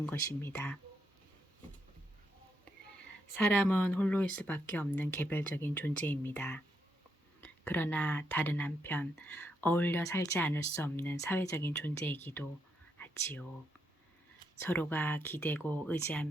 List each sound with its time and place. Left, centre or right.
0.0 s speech: centre
3.3 s speech: centre
13.0 s whispering: centre
14.6 s speech: centre